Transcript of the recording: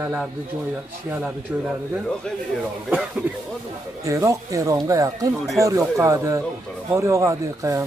Shialarni joylariga. Iroq endi Eronga yaqin yog'adi u taraf. Iroq Eronga yaqin, qor yoqadi. Qor yog'adi ham.